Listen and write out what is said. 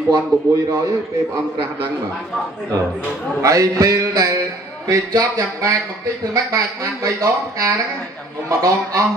1600 ពេលព្រះអង្គត្រាស់ដឹងបាទ ហើយពេលដែលពេលចប់យ៉ាងបាចបន្តិចធ្វើម៉េចបាចបាន3ដងផ្កាហ្នឹងម្ដងអស់។